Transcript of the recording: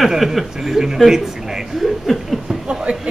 Se oli semmoinen vitsi lähinnä. Voi.